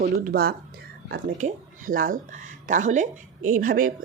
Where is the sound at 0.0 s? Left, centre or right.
Right.